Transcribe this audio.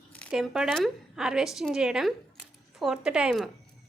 తెంపడం, harvesting చేయడం fourth time.